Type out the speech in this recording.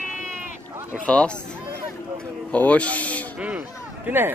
رخاص. خوش.